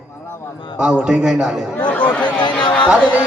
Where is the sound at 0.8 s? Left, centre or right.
Centre.